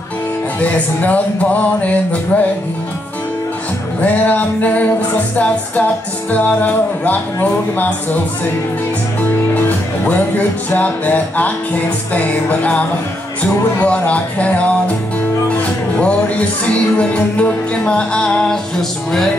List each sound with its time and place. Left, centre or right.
0.6 s speech: left
4.0 s speech: left
9.6 s music: left
12.1 s speech: left
16.0 s music: centre